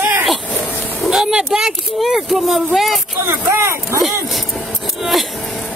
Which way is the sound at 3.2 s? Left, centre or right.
Right.